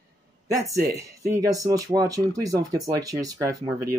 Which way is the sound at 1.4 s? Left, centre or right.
Centre.